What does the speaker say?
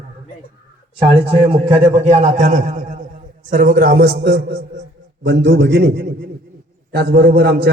शाळेचे मुख्याध्यापक या नात्यानं सर्व ग्रामस्थ बंधू भगिनी, त्याचबरोबर आमच्या.